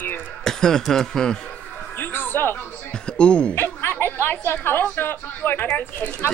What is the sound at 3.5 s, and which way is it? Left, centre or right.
A woman's voice, left.